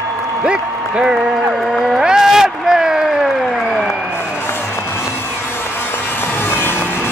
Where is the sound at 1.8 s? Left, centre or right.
Centre.